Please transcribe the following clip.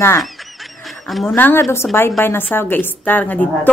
Amo na nga daw sa baybay na sa gaistar nga didto.